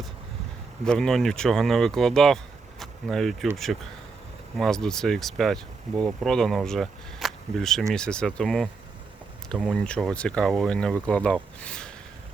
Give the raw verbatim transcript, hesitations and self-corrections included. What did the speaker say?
Давно нічого не викладав на ютубчик. Mazda C X п'ять було продано вже більше місяця тому, тому нічого цікавого і не викладав.